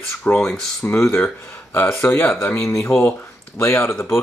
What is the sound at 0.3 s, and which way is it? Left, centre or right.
Speech, left.